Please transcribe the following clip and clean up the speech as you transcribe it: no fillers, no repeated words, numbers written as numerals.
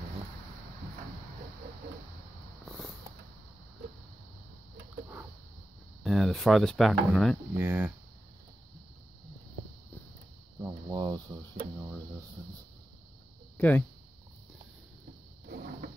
Yeah, the farthest back one, right? Yeah. It's on low, so there should be no resistance. Okay.